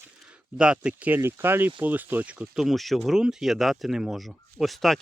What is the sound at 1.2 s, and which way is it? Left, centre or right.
Speech, right.